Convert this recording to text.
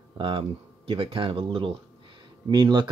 Give it kind of a little mean look.